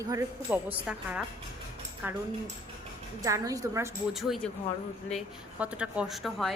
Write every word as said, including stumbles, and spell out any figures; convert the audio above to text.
ঘরের খুব অবস্থা খারাপ, কারণ জানোই তোমরা, বোঝোই যে ঘর উঠলে কতটা কষ্ট হয়।